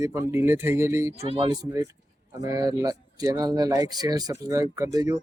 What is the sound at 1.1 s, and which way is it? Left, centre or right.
Speech, right.